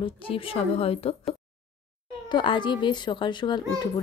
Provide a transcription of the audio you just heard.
Chips হবে হয়তো। তো আজকে বেশ সকাল সকাল উঠে পড়ে।